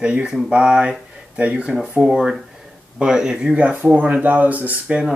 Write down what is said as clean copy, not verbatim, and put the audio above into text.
that you can buy, that you can afford. But if you got $400 to spend